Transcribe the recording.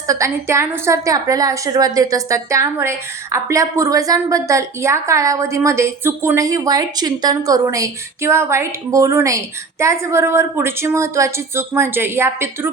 असतात आणि त्यानुसार ते आपल्याला आशीर्वाद देत असतात. त्यामुळे आपल्या पूर्वजांबद्दल या कालावधीमध्ये चुकूनही वाईट चिंतन करू नये किंवा वाईट बोलू नये. त्याचबरोबर पुढची महत्त्वाची चूक म्हणजे या पितृ.